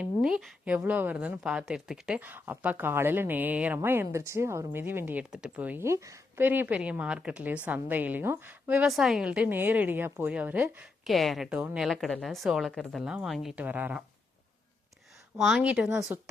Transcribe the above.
எண்ணி எவ்வளோ வருதுன்னு பார்த்து எடுத்துக்கிட்டு அப்பா காலையில் நேரமாக எழுந்திரிச்சு அவர் மிதிவண்டி எடுத்துகிட்டு போய் பெரிய பெரிய மார்க்கெட்லேயும் சந்தையிலையும் விவசாயிகள்கிட்ட நேரடியாக போய் அவர் கேரட்டோ நிலக்கடலை சோளக்கருதெல்லாம் வாங்கிட்டு வராராம். வாங்கிட்டு வந்து அதை சுத்தம்.